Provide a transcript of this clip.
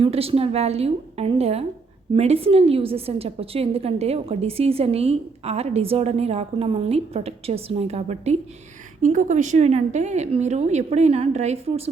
Nutritional value and medicinal uses అని చెప్పొచ్చు. ఎందుకంటే ఒక డిసీజ్ అని ఆర్ డిజార్డర్ని రాకుండా మనల్ని ప్రొటెక్ట్ చేస్తున్నాయి కాబట్టి. ఇంకొక విషయం ఏంటంటే, మీరు ఎప్పుడైనా డ్రై ఫ్రూట్స్